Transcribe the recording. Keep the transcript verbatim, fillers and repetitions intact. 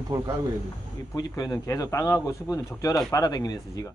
폴 깔고 해야 돼. 이 부직포는 계속 땅하고 수분을 적절하게 빨아당기면서 지가.